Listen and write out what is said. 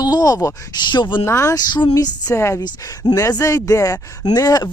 Слово, що в нашу місцевість не зайде, не.